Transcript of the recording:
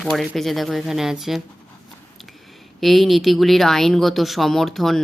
পরের পেজে দেখো এখানে আছে, এই নীতিগুলির আইনগত সমর্থন।